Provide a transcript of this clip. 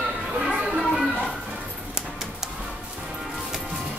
はい、参ります。